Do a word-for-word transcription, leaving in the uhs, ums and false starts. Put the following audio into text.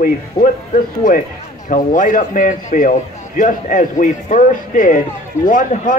We flip the switch to light up Mansfield just as we first did one hundred.